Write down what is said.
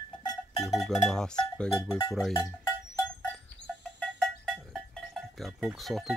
Divulgando as pegas de boi por aí. Daqui a pouco solta o